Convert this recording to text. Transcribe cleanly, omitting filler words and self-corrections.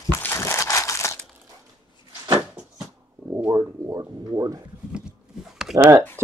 Ward, Ward, Ward. All right,